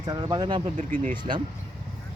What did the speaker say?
চারার বাগানে আপনাদেরকে নিয়ে এসলাম।